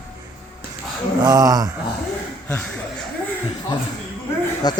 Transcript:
아. 자,